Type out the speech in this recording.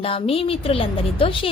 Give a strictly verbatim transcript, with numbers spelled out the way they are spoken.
మీ మిత్రులందరితో share.